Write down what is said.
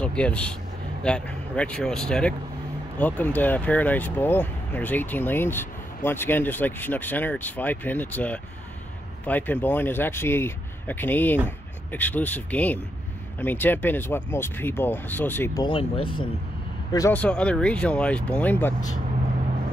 Gives that retro aesthetic. Welcome to Paradise Bowl. There's 18 lanes. Once again, just like Chinook Center, it's 5-pin. It's a 5-pin bowling is actually a Canadian exclusive game. I mean, 10-pin is what most people associate bowling with, and there's also other regionalized bowling, but